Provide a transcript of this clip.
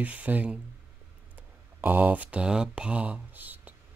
Of the past.